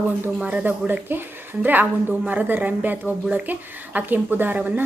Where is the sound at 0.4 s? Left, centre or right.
Right.